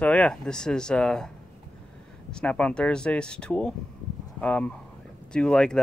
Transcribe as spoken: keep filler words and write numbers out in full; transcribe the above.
So yeah, this is uh, Snap-on Thursday's tool. Um, do like that.